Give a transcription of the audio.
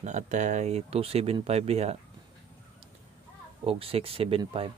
Naatay 275 diha og 675.